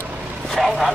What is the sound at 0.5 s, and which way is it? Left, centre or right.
Vehicle, centre.